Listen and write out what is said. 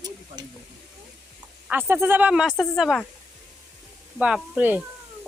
আস্তে আস্তে যাবা, আস্তে আস্তে যাবা। বাপরে।